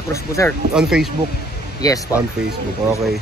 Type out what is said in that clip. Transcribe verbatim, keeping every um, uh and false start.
Cruz po, sir. On Facebook. Yes po. On Facebook, okay.